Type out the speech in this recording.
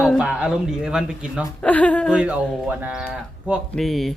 เอาปลาอารมณ์ดีไอ้วันไปกินเนาะ ตุ้ยเอาอันน่ะพวก นี่